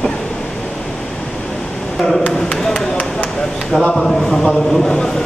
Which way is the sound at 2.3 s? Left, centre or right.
Centre.